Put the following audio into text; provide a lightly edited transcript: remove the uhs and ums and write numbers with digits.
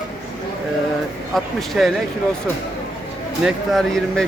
60 TL kilosu. Nektar 25.